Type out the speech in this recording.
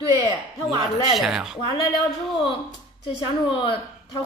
对，他挖出来了，挖出来了之后，这想着他。